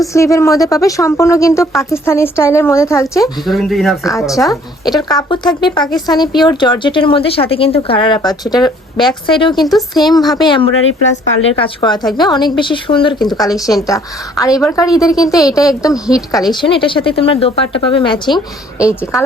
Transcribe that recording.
স্লিভের মধ্যে পাবে, সম্পূর্ণ কিন্তু পাকিস্তানি স্টাইলের মধ্যে থাকছে। ভিতরে কিন্তু ইনার সেট করা। আচ্ছা, এটার কাপড় থাকবে পাকিস্তানি পিওর জর্জেটের মধ্যে, সাথে কিন্তু গারারা পাচ্ছ। এটার ব্যাক সাইডেও কিন্তু সেম ভাবে এমব্রয়ডারি প্লাস পার্লের কাজ করা থাকবে। অনেক বেশি সুন্দর কিন্তু কালেকশনটা। আর এবারকার ঈদের কিন্তু এটা একদম হিট কালেকশন। এটার সাথে তোমরা দোপাট্টা পাবে ম্যাচিং। এই যে।